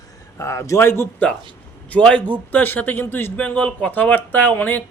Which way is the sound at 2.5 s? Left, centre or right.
Left.